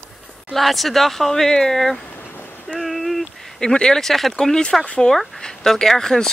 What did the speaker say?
Laatste dag alweer. Ik moet eerlijk zeggen, het komt niet vaak voor dat ik ergens